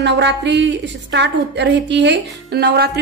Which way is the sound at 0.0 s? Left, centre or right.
Right.